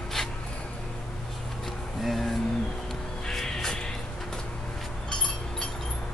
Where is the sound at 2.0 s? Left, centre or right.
Centre.